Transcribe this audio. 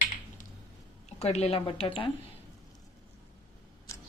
उकडलेला बटाटा.